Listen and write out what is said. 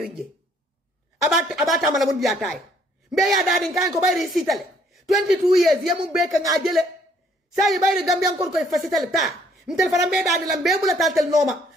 jee. A be a taama la muŋ diyaata a ye. M bee ye a daadiŋ ka a ye ko bayiri i siita le. 22 years, i ye muŋ bee ke ŋa a je le. Saayiŋ bayiri Gambiyankoolu ko i fasita le, taa. Ntelu fanaŋ be i daani la, m bee bulata alitelu nooma.